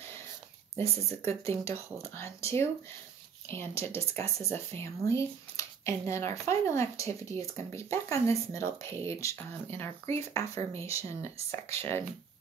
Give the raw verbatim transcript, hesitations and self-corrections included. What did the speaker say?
This is a good thing to hold on to and to discuss as a family. And then our final activity is gonna be back on this middle page, um, in our grief affirmation section.